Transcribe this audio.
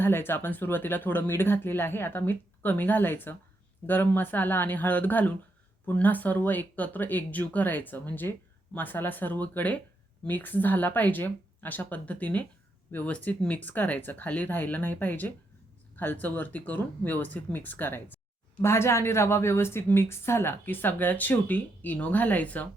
घालायचं. आपण सुरुवातीला थोडं मीठ घातलेलं आहे, आता मीठ कमी घालायचं. गरम मसाला आणि हळद घालून पुन्हा सर्व एकत्र एकजीव करायचं, म्हणजे मसाला सर्वकडे मिक्स झाला पाहिजे. अशा पद्धतीने व्यवस्थित मिक्स करायचं, खाली राहिलं नाही पाहिजे. खालचं वरती करून व्यवस्थित मिक्स करायचं. भाज्या आणि रवा व्यवस्थित मिक्स झाला की सगळ्यात शेवटी इनो घालायचं.